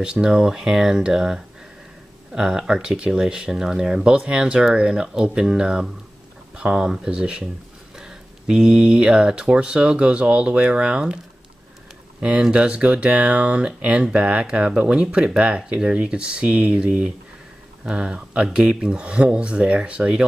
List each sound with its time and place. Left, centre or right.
0.0 s speech: centre
12.2 s speech: centre